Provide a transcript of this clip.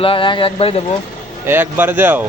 একবারে দেবো। একবারে দাও।